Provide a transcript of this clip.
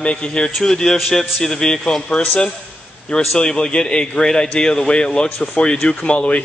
Make it here to the dealership, see the vehicle in person. You are still able to get a great idea of the way it looks before you do come all the way.